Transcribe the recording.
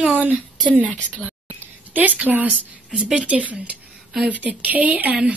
On to the next class. This class is a bit different. I have the KM.